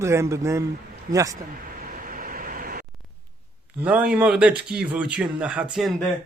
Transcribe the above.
Odrębnym miastem. No i mordeczki, wróciłem na hacjendę.